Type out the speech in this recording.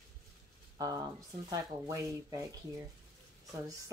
Some type of wave back here. So it's